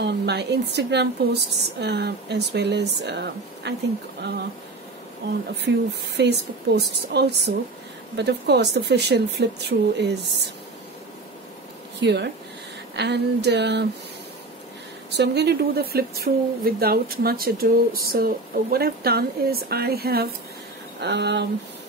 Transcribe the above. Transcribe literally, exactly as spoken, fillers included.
On my Instagram posts, uh, as well as uh, I think uh, on a few Facebook posts also. But of course the official flip through is here, and uh, so I'm going to do the flip through without much ado. So uh, what I've done is I have um,